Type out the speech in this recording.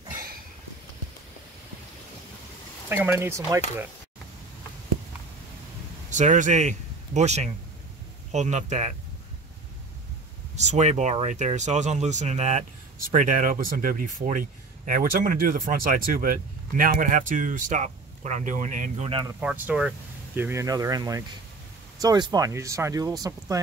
I think I'm going to need some light for that. So there's a bushing holding up that sway bar right there. So I was unloosening that, sprayed that up with some WD-40, which I'm going to do the front side too, but now I'm going to have to stop what I'm doing and go down to the parts store, give me another end link. It's always fun. You just try to do a little simple thing.